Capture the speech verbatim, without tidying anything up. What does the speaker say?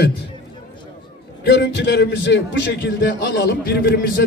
Evet. Görüntülerimizi bu şekilde alalım. Birbirimize.